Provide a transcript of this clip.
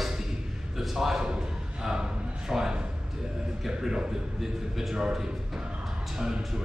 The title, try and get rid of the pejorative tone to